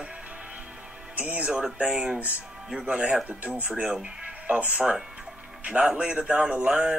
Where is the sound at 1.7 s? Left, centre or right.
Centre.